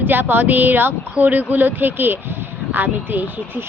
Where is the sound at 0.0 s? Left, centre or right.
Right.